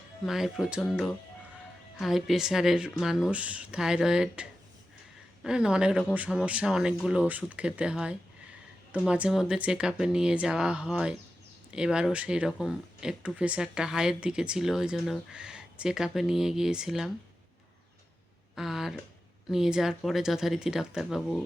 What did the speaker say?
মায়ের প্রচণ্ড হাই প্রেশারের মানুষ, থাইরয়েড, মানে অনেক রকম সমস্যা, অনেকগুলো ওষুধ খেতে হয়। তো মাঝে মধ্যে চেক আপে নিয়ে যাওয়া হয়। এবারও সেই রকম একটু প্রেশারটা হাইয়ের দিকে ছিল, ওই জন্য চেক আপে নিয়ে গিয়েছিলাম। আর নিয়ে যাওয়ার পরে যথারীতি ডাক্তারবাবু।